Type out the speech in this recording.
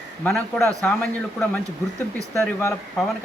మనం కూడా సామాన్యులకు కూడా మంచి గుర్తింపు ఇస్తారు. ఇవాళ పవన్.